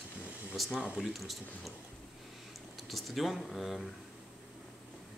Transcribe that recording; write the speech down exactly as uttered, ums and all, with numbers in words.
Весна або літо наступного року. Тобто стадіон.